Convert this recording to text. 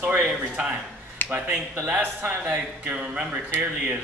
Story every time. But I think the last time that I can remember clearly is.